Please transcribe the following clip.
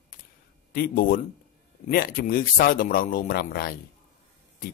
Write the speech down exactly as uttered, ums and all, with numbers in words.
ទីបួន អ្នកជំងឺខ្សោយតម្រងនោមរ៉ាំរ៉ៃ។ ទី